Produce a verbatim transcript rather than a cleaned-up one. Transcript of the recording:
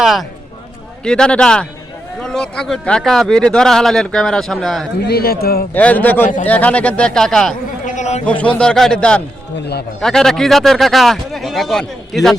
কি ধান এটা কাকা? বিড়ি ধরা হালালেন ক্যামেরার সামনে। এই দেখুন, এখানে কিন্তু এক কাকা খুব সুন্দর গাড়ির ধান। কাকা, এটা কি জাতের কাকা? কি জাতের?